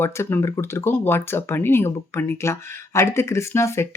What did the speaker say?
WhatsApp number கொடுத்துருக்கோம். WhatsApp பண்ணி நீங்கள் புக் பண்ணிக்கலாம். அடுத்து கிருஷ்ணா செட்.